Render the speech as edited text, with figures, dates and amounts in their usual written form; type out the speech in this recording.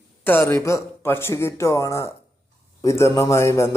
അറിയിപ്പ് ഭക്ഷ്യക്കിറ്റ് ഓണ വിതരണവുമായി.